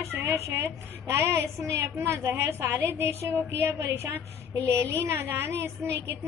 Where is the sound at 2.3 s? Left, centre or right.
Right.